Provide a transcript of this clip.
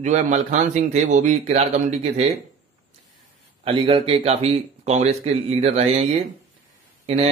जो है मलखान सिंह थे, वो भी किरार कम्युनिटी के थे, अलीगढ़ के काफी कांग्रेस के लीडर रहे हैं ये। इन्हें।